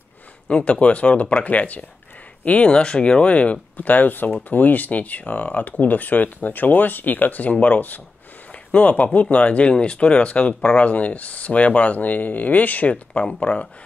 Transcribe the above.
Ну, такое своего рода проклятие. И наши герои пытаются вот выяснить, откуда все это началось и как с этим бороться. Ну, а попутно отдельные истории рассказывают про разные своеобразные вещи, там, про